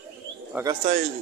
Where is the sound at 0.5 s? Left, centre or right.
Centre.